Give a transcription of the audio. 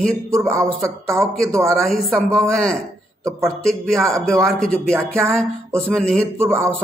निहित पूर्व आवश्यकताओं के द्वारा ही संभव है। तो प्रत्येक व्यवहार की जो व्याख्या है उसमें निहित पूर्व।